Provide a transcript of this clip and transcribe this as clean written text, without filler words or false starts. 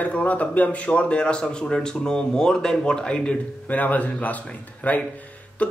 करो ना, तब भी I am sure there are some students who know more than what I did when I was in class 9th, right? तो।